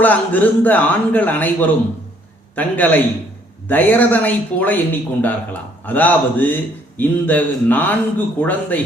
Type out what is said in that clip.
அங்கிருந்த ஆண்கள் அனைவரும் தங்களை தயரதனை போல எண்ணிக்கொண்டார்களாம். அதாவது இந்த 4 குழந்தை.